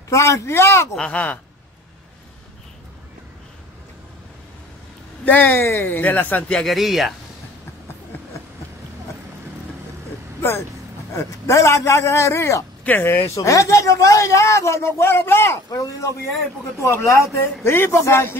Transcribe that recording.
Santiago. Ajá. De la Santiaguería. De la Santiaguería. ¿Qué es eso? Es que yo no gago, no puedo hablar. Pero dilo bien, porque tú hablaste. Sí, porque.